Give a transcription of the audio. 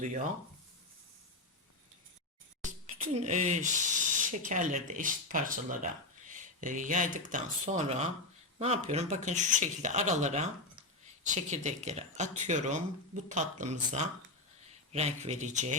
Oluyor. Bütün şekerleri de eşit parçalara yaydıktan sonra ne yapıyorum? Bakın şu şekilde aralara çekirdekleri atıyorum. Bu tatlımıza renk verecek.